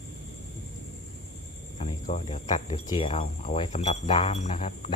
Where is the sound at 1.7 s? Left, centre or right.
Left.